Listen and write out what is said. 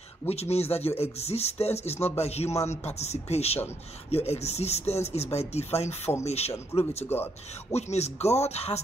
Which means that your existence is not by human participation. Your existence is by divine formation. Glory to God. Which means God has